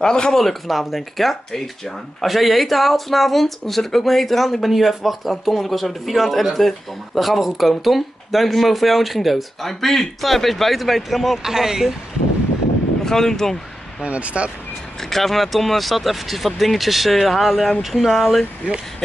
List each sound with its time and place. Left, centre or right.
0.0 s speech: centre
0.4 s speech: centre
13.0 s speech: centre
14.0 s speech: right
15.0 s speech: centre